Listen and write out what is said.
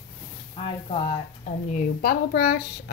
I got a new bottle brush.